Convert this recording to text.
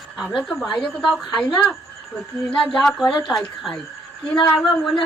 আমরা তো বাইরে কোথাও খাই না, ওই কিনা যা করে তাই খাই। কিনা একবার মনে।